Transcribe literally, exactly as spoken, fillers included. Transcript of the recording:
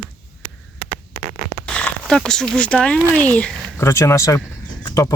Так, освобождаємо її. Коротше, наша хто.